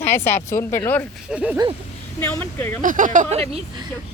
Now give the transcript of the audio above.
หายสาบสูญไปโลด แนวมันเกิดก็มันเกิดเพราะอะไรมีสีเขียว